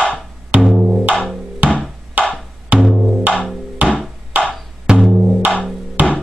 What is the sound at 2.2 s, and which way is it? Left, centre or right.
Music, right.